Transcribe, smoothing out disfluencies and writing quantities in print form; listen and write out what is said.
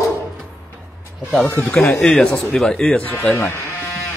Xitaa dadka dukanaya eeyaa saas u dhibaya, eeyaa saas u qaylinaya.